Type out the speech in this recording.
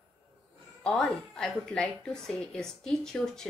All I would like to say is teach your children.